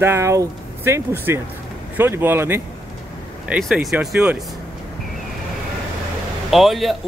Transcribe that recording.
100%. Show de bola, né? É isso aí, senhoras e senhores. Olha.